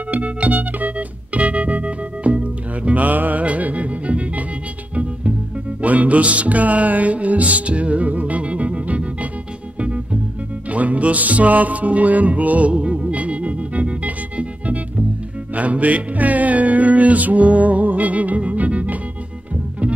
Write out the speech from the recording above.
At night, when the sky is still, when the south wind blows and the air is warm.